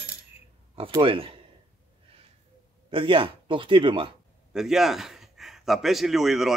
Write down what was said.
Αυτό είναι. Παιδιά, το χτύπημα. Παιδιά, θα πέσει λίγο υδρό.